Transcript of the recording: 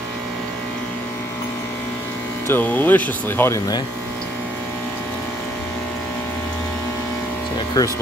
Deliciously hot in there. So Chris